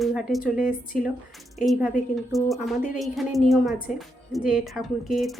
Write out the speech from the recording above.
ঘাটে চলে এসেছিলো। এইভাবে কিন্তু আমাদের এইখানে নিয়ম আছে যে ঠাকুরকে।